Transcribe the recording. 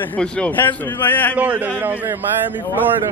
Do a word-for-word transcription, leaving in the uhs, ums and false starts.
For sure. For sure. Has to be Miami. Florida, you know what I'm saying? Miami, Florida.